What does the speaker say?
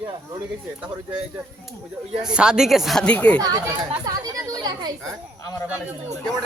সাদিকে সাদিকে। সাদিকে দুই দেখাইছে।